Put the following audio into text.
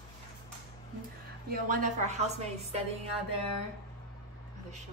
Yeah, one of our housemates is studying out there.